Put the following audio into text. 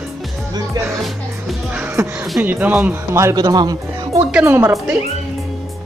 Dito, ma'am. Mahal ko to, ma'am. Huwag ka nang umarap, te.